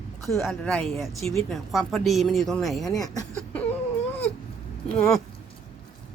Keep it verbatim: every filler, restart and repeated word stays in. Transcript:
คืออะไรอ่ะ ชีวิตน่ะ ความพอดีมันอยู่ตรงไหนคะเนี่ย